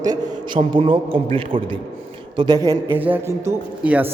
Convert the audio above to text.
সম্পূর্ণ কমপ্লিট করে দিই। তো দেখেন, এই জায়গা কিন্তু।